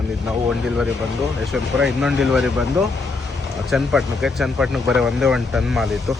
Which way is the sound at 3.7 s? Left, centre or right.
Centre.